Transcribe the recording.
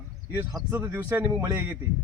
ಈ ಹಚ್ಚದ ದಿವಸ ನಿಮ್ಗೆ ಮಳೆ ಆಗೈತಿ.